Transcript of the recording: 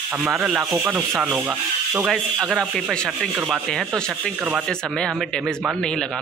हमारा लाखों का नुकसान होगा। तो गाइस अगर आप कहीं पर शटरिंग करवाते हैं तो शटरिंग करवाते समय हमें डैमेज माल नहीं लगाना।